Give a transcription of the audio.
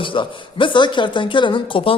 Mesela kertenkelenin kopan